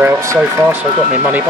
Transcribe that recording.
Out so far, so I've got my money back.